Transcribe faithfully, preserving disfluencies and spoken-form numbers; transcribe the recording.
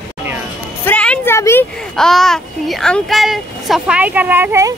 Friends अभी आ, uncle सफाई कर रहे थे।